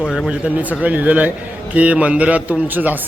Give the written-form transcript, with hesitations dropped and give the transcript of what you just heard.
म्हणजे त्यांनी सगळं लिहिलेलं आहे की मंदिरात तुमचे जास्त.